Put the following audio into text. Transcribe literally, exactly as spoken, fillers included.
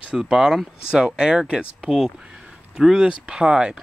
To the bottom, so air gets pulled through this pipe.